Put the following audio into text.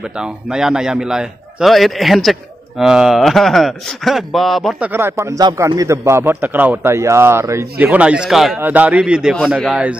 बताऊं, नया नया मिला है। चलो हैंडशेक। बहुत तकड़ा है पंजाब का आदमी तो, बहुत तकड़ा होता है यार। देखो ना इसका दाढ़ी भी देखो ना गाइस।